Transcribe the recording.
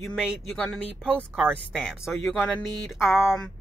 You're going to need postcard stamps, or you're going to need